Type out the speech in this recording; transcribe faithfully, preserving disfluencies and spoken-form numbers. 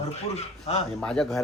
भरपूर. म्हणजे माझ्या घर.